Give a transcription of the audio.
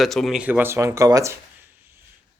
Zaczął mi chyba szwankować.